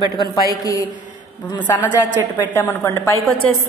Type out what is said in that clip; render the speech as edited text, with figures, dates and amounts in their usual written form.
పెట్టుకుని పైకి సన్నజాజి చెట్టు పెట్టామనుకోండి, పైకి వచ్చేసి.